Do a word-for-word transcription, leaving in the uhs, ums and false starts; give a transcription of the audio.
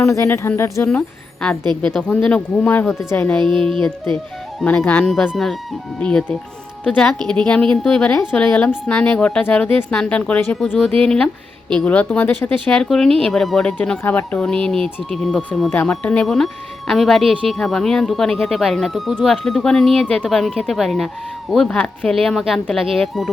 যায় না ঠান্ডার জন্য। আর দেখবে তখন যেন ঘুম আর হতে চায় না এই ইয়েতে, মানে গান বাজনার ইয়েতে। তো যাক, এদিকে আমি কিন্তু এবারে চলে গেলাম স্নানে, ঘরটা ঝাড়ু দিয়ে স্নান টান করে এসে পুজোও দিয়ে নিলাম। এগুলো তোমাদের সাথে শেয়ার করে নিই। এবারে বরের জন্য খাবারটাও নিয়ে নিয়েছি টিফিন বক্সের মধ্যে, আমারটা নেবো না, আমি বাড়ি এসেই খাবো। আমি না দোকানে খেতে পারি না, তো পুজো আসলে দোকানে নিয়ে যাই, তবে আমি খেতে পারি না, ওই ভাত ফেলে আমাকে আনতে লাগে এক মুঠো।